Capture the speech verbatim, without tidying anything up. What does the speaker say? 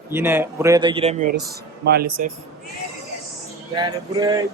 Yine buraya da giremiyoruz maalesef. Yani buraya.